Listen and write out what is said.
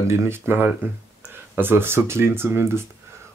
Die nicht mehr halten. Also so clean zumindest.